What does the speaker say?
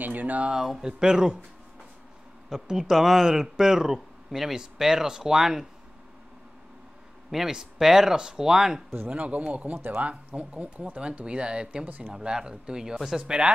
And you know. El perro. La puta madre, el perro. Mira mis perros, Juan. Mira mis perros, Juan. Pues bueno, ¿cómo te va? ¿Cómo te va en tu vida? Tiempo sin hablar, tú y yo. Pues esperar.